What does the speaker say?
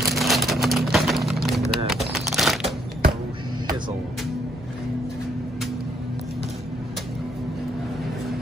This. Oh, shizzle.